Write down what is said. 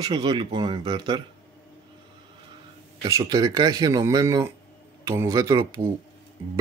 Εδώ λοιπόν ο inverter εσωτερικά έχει ενωμένο τον ουδέτερο που